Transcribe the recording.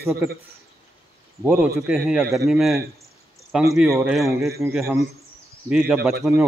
इस वक्त बोर हो चुके हैं या गर्मी में तंग भी हो रहे होंगे, क्योंकि हम भी जब बचपन में।